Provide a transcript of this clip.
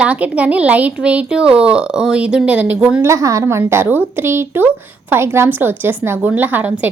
Locket కానీ light weight ఇది ఉండేదండి, గుండ్ల హారం అంటారు. 3 to 5 గ్రామ్స్లో వచ్చేస్తుంది ఆ గుండ్ల హారం సెట్.